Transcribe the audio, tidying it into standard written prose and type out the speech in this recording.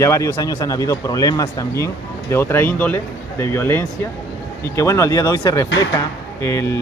Ya varios años han habido problemas también de otra índole, de violencia, y que bueno, al día de hoy se refleja el